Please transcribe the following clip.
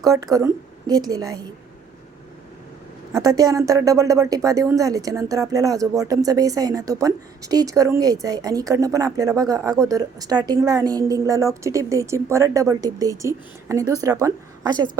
Cut करून घेतलेला आहे. आता त्यानंतर डबल डबल टिपा देऊन झाल्याच्या नंतर आपल्याला हा जो बॉटमचा बेस आहे ना, तो पण स्टिच करून घ्यायचा आहे. आणि इकडनं पण आपल्याला बघा, अगोदर स्टार्टिंगला आणि एंडिंगला लॉकची टिप द्यायची, परत डबल टिप द्यायची आणि दुसरा पण अशाच.